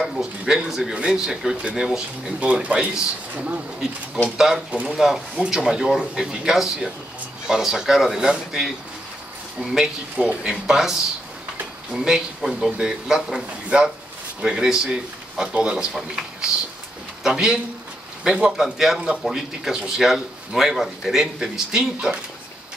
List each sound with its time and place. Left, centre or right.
0.1 s a man's voice: centre
2.4 s speech: right
4.6 s speech: right
4.9 s a man's voice: centre
10.1 s speech: right
10.5 s a man's voice: centre
15.9 s a man's voice: centre
18.6 s a man's voice: centre